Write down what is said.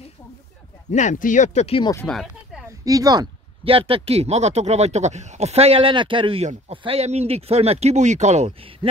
Nem, ti jöttök ki most már. Így van. Gyertek ki, magatokra vagytok. A feje le ne kerüljön. A feje mindig föl, mert kibújik alól.